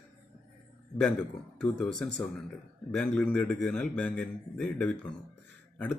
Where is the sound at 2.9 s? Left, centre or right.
Centre.